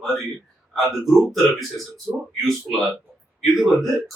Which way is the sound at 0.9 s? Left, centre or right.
Centre.